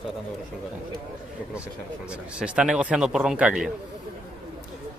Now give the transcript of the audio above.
Tratando de resolverlo, sí. Yo creo que se resolverá. ¿Se está negociando por Roncaglia?